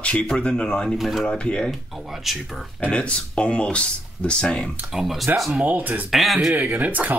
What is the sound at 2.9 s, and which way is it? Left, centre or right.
Speech, centre.